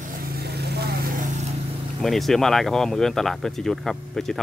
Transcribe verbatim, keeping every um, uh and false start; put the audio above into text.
มื้อนี้ซื้อมาหลายก็เพราะว่ามื้ออื่นตลาดเพิ่นสิหยุดครับเพิ่นสิทำ